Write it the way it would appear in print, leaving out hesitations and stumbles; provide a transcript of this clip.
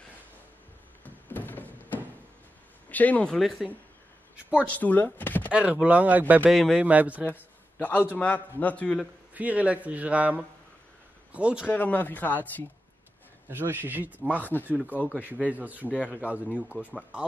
Xenon verlichting. Sportstoelen, erg belangrijk bij BMW, mij betreft. De automaat natuurlijk, 4 elektrische ramen. Groot scherm navigatie. En zoals je ziet mag natuurlijk ook als je weet wat zo'n dergelijke auto nieuw kost. Maar